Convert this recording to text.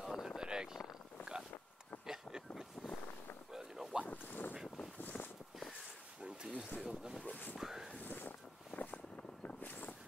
Other direction. God. Well, you know what? I'm going to use the golden rope.